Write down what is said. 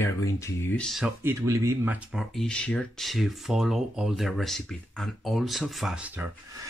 Are going to use, so it will be much more easier to follow all the recipe and also faster.